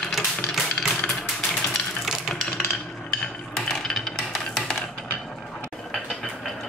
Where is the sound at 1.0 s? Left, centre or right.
Centre.